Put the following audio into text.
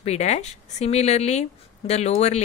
B dash. Similarly, the lower